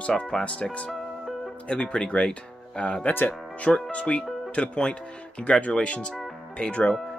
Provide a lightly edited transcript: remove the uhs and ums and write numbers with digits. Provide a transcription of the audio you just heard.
Soft plastics. It'll be pretty great. That's it. Short, sweet, to the point. Congratulations, Pedro.